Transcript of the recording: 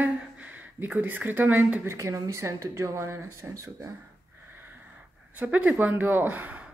Dico discretamente perché non mi sento giovane, nel senso che... Sapete quando...